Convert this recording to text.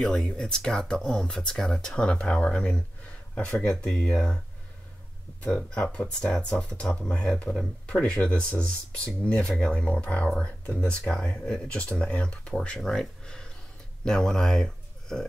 It's got the oomph. It's got a ton of power. I mean, I forget the output stats off the top of my head, but I'm pretty sure this is significantly more power than this guy, just in the amp portion, right? Now, when I